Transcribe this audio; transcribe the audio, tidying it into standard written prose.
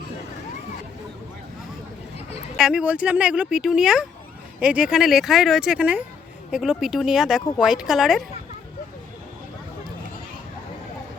আমি বলছিলাম না এগুলো পিটুনিয়া, এই যে এখানে লেখাই রয়েছে এখানে, এগুলো পিটুনিয়া, দেখো হোয়াইট কালারের।